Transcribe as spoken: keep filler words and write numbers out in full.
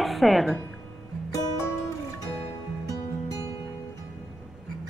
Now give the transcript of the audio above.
עשר.